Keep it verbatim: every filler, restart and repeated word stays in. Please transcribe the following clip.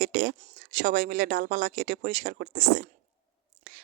কেটে সবাই মিলে ডালপালা কেটে পরিষ্কার করতেছে।